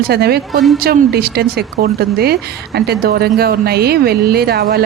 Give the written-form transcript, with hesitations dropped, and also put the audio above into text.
అనేవి కొంచెం డిస్టెన్స్ ఎక్కువ ఉంటుంది, అంటే దూరంగా ఉన్నాయి. వెళ్ళి రావాలి.